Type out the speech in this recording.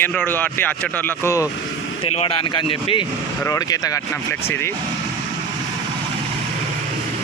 Main road కాబట్టి అచ్చటోళ్లకు తెలియడానికి అని చెప్పి రోడ్డుకి అయితే కట్టిన ఫ్లెక్స్ ఇది.